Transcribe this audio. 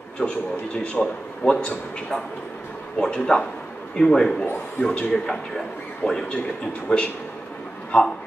就是我已经说的，我怎么知道？我知道，因为我有这个感觉，我有这个 intuition。好。